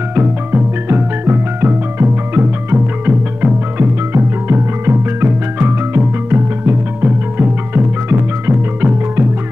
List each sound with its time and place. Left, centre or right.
0.1 s music: right
3.7 s music: right